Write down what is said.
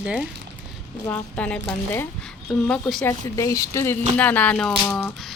ಇವಾಗ ತಾನೇ ಬಂದೆ. ತುಂಬ ಖುಷಿ ಆಗ್ತಿದ್ದೆ. ಇಷ್ಟು ದಿನದಿಂದ ನಾನು.